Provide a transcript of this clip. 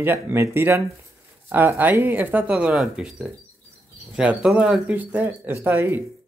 Me tiran. Ahí está todo el alpiste. O sea, todo el alpiste está ahí.